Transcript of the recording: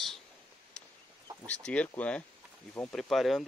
O esterco, né? E vão preparando.